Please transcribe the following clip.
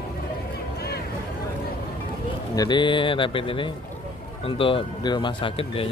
Jadi rapid ini untuk di rumah sakit biayanya.